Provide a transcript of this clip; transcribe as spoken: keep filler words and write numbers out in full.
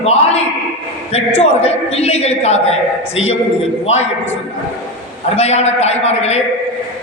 வாலி பெற்றோர்கள் பிள்ளைகளுக்காக செய்யக்கூடிய துவா என்று சொன்னார். அருமையான தாய்மார்களே.